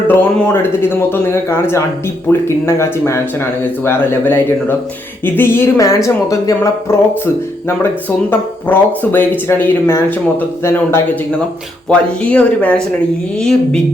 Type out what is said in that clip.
Drone mode എടുത്തിട്ട് ഇത് മൊത്തം നിങ്ങൾ കാണിച്ച അടിപൊളി കിണ്ണം കാച്ചി മാൻഷനാണ് ഗൈസ്. വേറെ ലെവലായിട്ടുണ്ട് ഇത്. ഈ ഒരു മാൻഷൻ മൊത്തത്തിൽ നമ്മളെ പ്രോക്സ്, നമ്മുടെ സ്വന്തം പ്രോക്സ് ഉപയോഗിച്ചിട്ടാണ് ഈ ഒരു മാൻഷൻ മൊത്തത്തിൽ തന്നെ ഉണ്ടാക്കി വെച്ചിരിക്കുന്നത്. വലിയ ഒരു മാൻഷനാണ്. ഈ ബിഗ്.